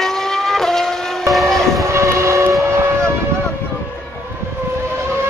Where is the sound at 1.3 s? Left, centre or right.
Centre.